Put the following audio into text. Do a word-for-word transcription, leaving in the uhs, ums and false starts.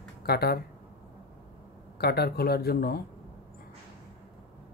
কাটার কাটার খোলার জন্য।